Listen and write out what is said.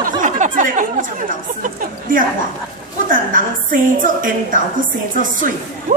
看到这个吴强的老师，你也看，不但人生做缘投，阁生做水。